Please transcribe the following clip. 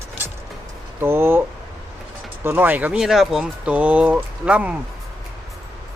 ตัวน้อยก็มีนะครับผมตัวล่ำ